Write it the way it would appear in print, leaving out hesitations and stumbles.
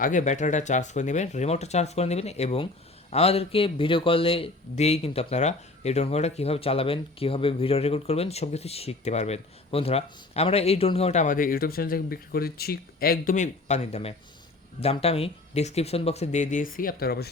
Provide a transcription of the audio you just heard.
আগে ব্যাটারিটা চার্জ করে নেবেন, রিমোটটা চার্জ করে নেবেন এবং আমাদেরকে ভিডিও কলে দিয়েই কিন্তু আপনারা এই ড্রোন ক্যামেরাটা কীভাবে চালাবেন, কীভাবে ভিডিও রেকর্ড করবেন সব কিছু শিখতে পারবেন। বন্ধুরা, আমরা এই ড্রোন ক্যামেরাটা আমাদের ইউটিউব চ্যানেল থেকে বিক্রি করে দিচ্ছি একদমই পানির দামে। দামটা আমি ডিসক্রিপশন বক্সে দিয়ে দিয়েছি, আপনারা অবশ্যই।